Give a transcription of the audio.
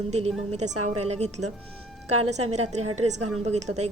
दिली. मग मी त्याचं आवरायला घेतलं. कालच आम्ही रात्री हा ड्रेस घालून बघितला होता.